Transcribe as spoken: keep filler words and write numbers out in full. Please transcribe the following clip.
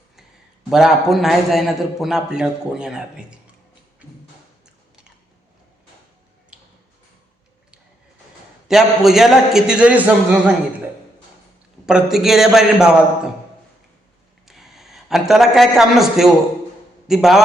बरं, आपण नाही जायना तर पुन्हा आपल्याला कोण येणार नाही. त्या पूजाला किती जरी समजून सांगितलं, प्रत्येक गेल्या पाहिजे भावात, आणि त्याला काय काम नसते हो. ती भावा.